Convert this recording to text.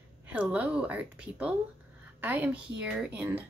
Hello, art people. I am here in